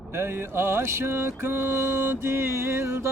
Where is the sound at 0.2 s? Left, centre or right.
Right.